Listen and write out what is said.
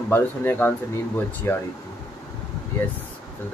बारिश होने के कारण से नींद बहुत अच्छी आ रही थी। यस।